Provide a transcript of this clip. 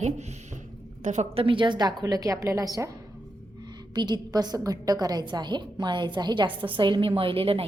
तर फक्त मी जस्ट दाखवलं की आपल्याला अशा पीठ इतपस घट्ट करायचं आहे, मळायचं आहे. जास्त सैल मी मळलेलं नाही.